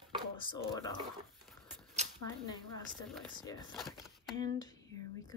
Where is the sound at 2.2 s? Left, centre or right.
Centre.